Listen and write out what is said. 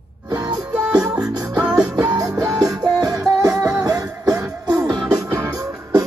Yeah, oh, yeah.